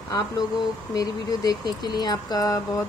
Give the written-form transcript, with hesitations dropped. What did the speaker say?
आप लोगों मेरी वीडियो देखने के लिए आपका बहुत।